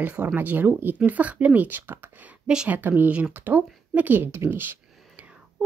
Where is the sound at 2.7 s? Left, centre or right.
Right.